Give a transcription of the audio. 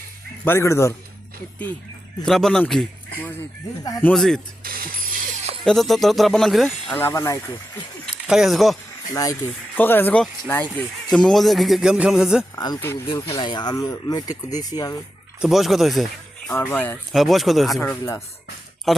বাড়ি করে ধর। তোর আব্বার নাম কি? মজিদ। এ তো তোর আব্বার নাম কি রে? আমি আবার নাইকে। কাই আছে ক? নাইকে। ক কাই আছে ক? নাইকে। তুই মোবাইল গেম খেলা খেলছে? আমি তো গেম খেলাই, আমি মেট্রিক দিছি আমি। তো বয়স কত হয়েছে? আমার বয়স? হ্যাঁ, বয়স কত হয়েছে? 18 প্লাস।